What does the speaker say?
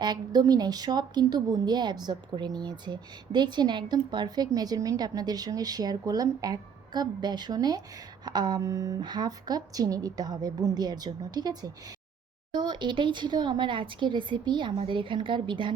একদমই নাই, সব কিন্তু বুন্দিয়া অ্যাবজর্ব করে নিয়েছে। দেখছেন একদম পারফেক্ট মেজারমেন্ট আপনাদের সঙ্গে শেয়ার করলাম। 1 কাপ বেসনে হাফ কাপ চিনি দিতে হবে বুন্দিয়ার জন্য, ঠিক আছে? তো এটাই ছিল আমার আজকের রেসিপি আমাদের এখানকার বিধান।